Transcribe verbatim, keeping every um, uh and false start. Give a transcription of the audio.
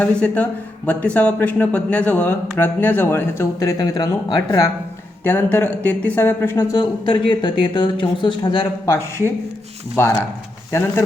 अठ्ठावीस येतं. बत्तीसावा प्रश्न पज्ञाजवळ प्रज्ञाजवळ ह्याचं उत्तर येतं मित्रांनो अठरा. त्यानंतर तेहतीसाव्या प्रश्नाचं उत्तर जे येतं ते येतं चौसष्ट हजार पाचशे बारा. त्यानंतर.